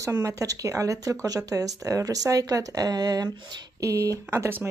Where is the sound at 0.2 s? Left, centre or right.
Right.